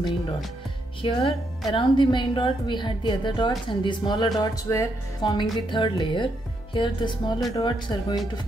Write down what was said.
Main dot. Here around the main dot we had the other dots, and the smaller dots were forming the third layer. Here the smaller dots are going to